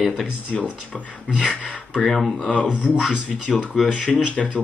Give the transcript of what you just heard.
Я так сделал, типа, мне прям в уши светило, такое ощущение, что я хотел.